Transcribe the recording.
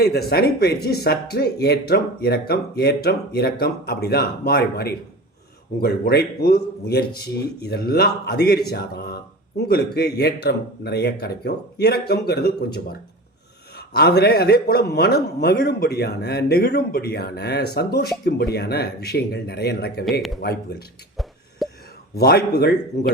இந்த சனி பயிற்சி சற்று ஏற்றம் இறக்கம் ஏற்றம் இறக்கம் அப்படிதான் மாறி மாறி இருக்கும். உங்கள் உழைப்பு, முயற்சி இதெல்லாம் அதிகரித்தாதான் உங்களுக்கு ஏற்றம் நிறைய கிடைக்கும், இறக்கம்ங்கிறது கொஞ்சமாக இருக்கும். அதில் அதே போல் மனம் மகிழும்படியான, நெகிழும்படியான, சந்தோஷிக்கும்படியான விஷயங்கள் நிறைய நடக்கவே வாய்ப்புகள் இருக்கு. வாய்ப்புகள் உங்கள்.